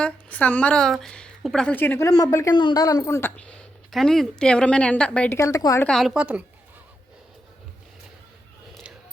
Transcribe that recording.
Summer ఇప్పుడు అసలు చినుకులు మబ్బుల కింద ఉండాలనుకుంటా, కానీ తీవ్రమైన ఎండ, బయటికి వెళ్తే కాళ్ళు కాలిపోతున్నాయి.